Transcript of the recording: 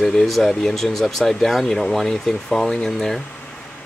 It is, the engine's upside down. You don't want anything falling in there.